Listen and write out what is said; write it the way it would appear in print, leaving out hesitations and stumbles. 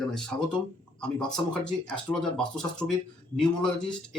জানাই স্বাগতম। আমি বাদশা মুখার্জি, অ্যাস্ট্রোলজার, বাস্তুশাস্ত্রবিদ, নিউমোলজিস্ট।